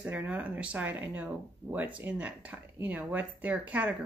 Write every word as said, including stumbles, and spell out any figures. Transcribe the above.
That are not on their side, I know what's in that, you know, what they're categorized.